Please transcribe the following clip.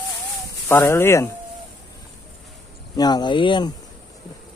Parelin. Nyalain.